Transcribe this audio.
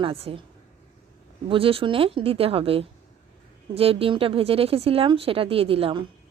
আছে, বুঝে শুনে দিতে হবে। যে ডিমটা ভেজে রেখেছিলাম সেটা দিয়ে দিলাম।